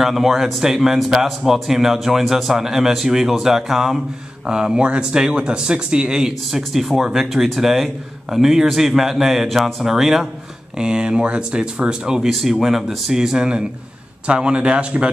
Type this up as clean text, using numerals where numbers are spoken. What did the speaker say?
On the Morehead State men's basketball team now joins us on MSUEagles.com. Morehead State with a 68-64 victory today, a New Year's Eve matinee at Johnson Arena, and Morehead State's first OVC win of the season. And Ty, I wanted to ask you about